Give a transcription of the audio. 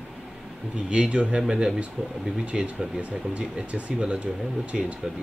क्योंकि ये जो है मैंने अभी इसको अभी भी चेंज कर दिया, साइकोलॉजी HSC वाला जो है वो चेंज कर दिया।